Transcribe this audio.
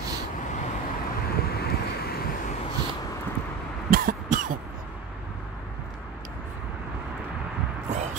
Oh,